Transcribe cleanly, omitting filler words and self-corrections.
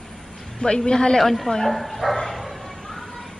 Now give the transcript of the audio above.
Buat you punya highlight on point.